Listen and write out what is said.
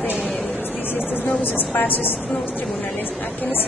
De justicia, estos nuevos espacios, estos nuevos tribunales, ¿a qué nos